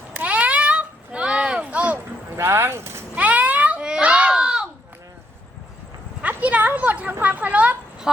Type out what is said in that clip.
แถวตรง ดัง แถวตรง นักกีฬาทั้งหมดทำความเคารพ